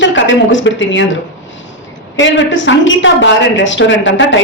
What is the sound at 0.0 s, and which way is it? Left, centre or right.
A woman's voice, left.